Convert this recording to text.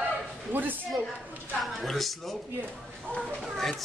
What is slope? What is slope? Yeah. It's